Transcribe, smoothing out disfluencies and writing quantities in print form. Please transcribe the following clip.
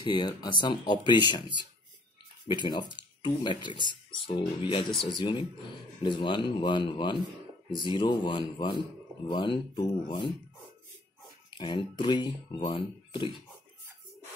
Here are some operations between of two matrix. So we are just assuming it is 1 1 1 0 1 1 1 2 1 and 3 1 3.